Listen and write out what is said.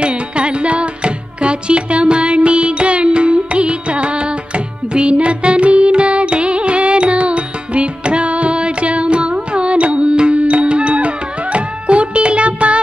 ಕಲಾ ಖಚಿತಮಣಿಗಂಟಿಕಾ ವಿನತ ನಿನದೇನ ವಿಭ್ರಾಜಮಾನಂ. ಕುಟಿಲ.